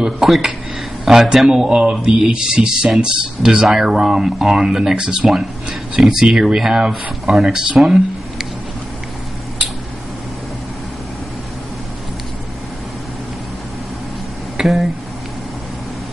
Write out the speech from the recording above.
A quick demo of the HTC Sense Desire ROM on the Nexus 1. So you can see here we have our Nexus 1. Okay.